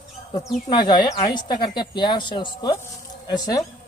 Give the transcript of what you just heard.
तो टूट ना जाए, आहिस्ता करके प्यार से उसको ऐसे।